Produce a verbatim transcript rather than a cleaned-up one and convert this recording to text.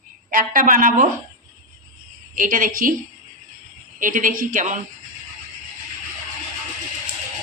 একটা বানাবো, এইটা দেখি, এইটা দেখি কেমন।